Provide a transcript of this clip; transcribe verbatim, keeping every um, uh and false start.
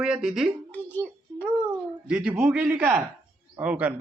या दीदी दीदी भू गेली का? हो का?